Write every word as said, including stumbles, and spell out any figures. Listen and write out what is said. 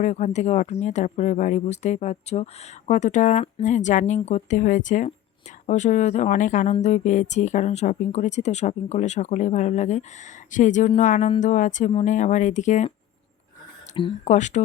ওখান থেকে অটো নিয়ে তারপরে বাড়ি। বুঝতেই পারছো কতটা জার্নি করতে হয়েছে। অবশ্য অনেক আনন্দই পেয়েছি, কারণ শপিং করেছি তো, শপিং করলে সকলেই ভালো লাগে, সেই জন্য আনন্দ আছে মনে, আবার এদিকে কষ্ট।